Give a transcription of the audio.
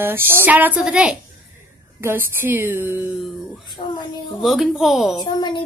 Shout outs of the day goes to Logan Paul.